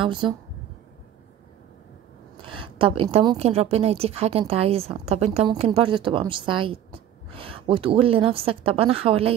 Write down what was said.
عاوزه؟ طب انت ممكن ربنا يديك حاجة انت عايزها، طب انت ممكن برضو تبقى مش سعيد وتقول لنفسك طب أنا حواليا.